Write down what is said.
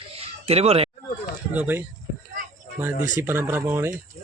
તેરે કો. જો ભાઈ, મારી દેશી પરંપરા પ્રમાણે.